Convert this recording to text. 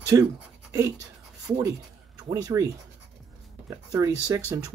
2, 8, 40, 23. Got 36 and